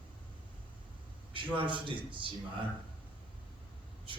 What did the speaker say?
필요할 수도 있지만.